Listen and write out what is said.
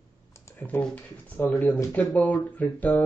I think it's already on the clipboard. Return.